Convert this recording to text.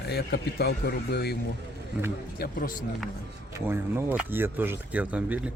Я капіталку робив йому. Мгм. Я просто не знаю. Поняв. Ну от є теж такі автомобілі.